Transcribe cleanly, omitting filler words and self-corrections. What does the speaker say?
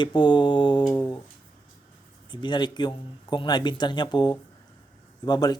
Po ibinalik yung kung naibenta niya po, ibabalik.